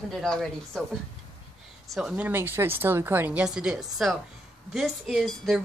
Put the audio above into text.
Opened it already, so I'm going to make sure it's still recording. Yes, it is. So this is the